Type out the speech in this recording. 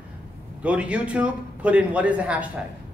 Go to YouTube, put in what is a hashtag.